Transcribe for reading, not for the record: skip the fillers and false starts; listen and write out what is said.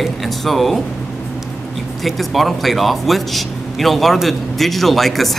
And so you take this bottom plate off, which, you know, a lot of the digital Leicas